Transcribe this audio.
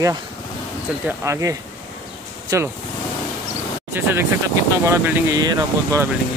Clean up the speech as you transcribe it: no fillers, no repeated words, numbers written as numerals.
गया, चलते हैं आगे। चलो पीछे से देख सकते हैं कितना बड़ा बिल्डिंग है, ये रहा बहुत बड़ा बिल्डिंग है।